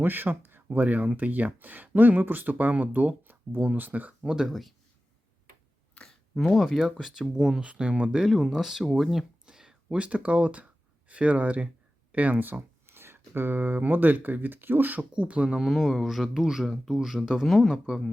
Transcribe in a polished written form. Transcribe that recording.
Що варіанти є. Ну і ми приступаємо до бонусних моделей. Ну а в якості бонусної моделі у нас сьогодні ось така от Ferrari Enzo. Моделька від Kyosho куплена мною вже дуже-дуже давно, напевно.